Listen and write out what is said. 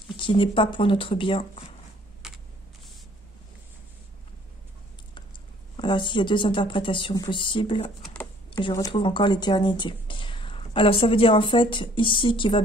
Et qui n'est pas pour notre bien. Alors, ici, il y a deux interprétations possibles. Et je retrouve encore l'éternité. Alors, ça veut dire en fait, ici, qu'il va